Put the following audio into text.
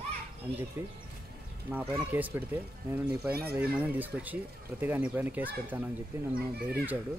అని చెప్పి నా పైన కేసు పెడితే నేను నీ పైన 1000 మందిని తీసుకొచ్చి ప్రతిగా నీ పైన కేసు పెడతానని చెప్పి నన్ను బెదిరించాడు.